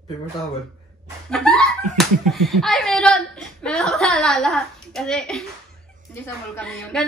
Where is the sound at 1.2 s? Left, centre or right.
Centre.